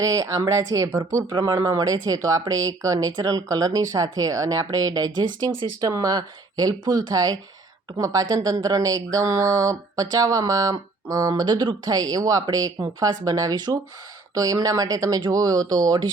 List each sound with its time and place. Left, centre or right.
0.0 s speech: right
11.4 s speech: right